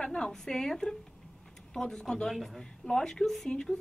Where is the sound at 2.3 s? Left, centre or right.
Centre.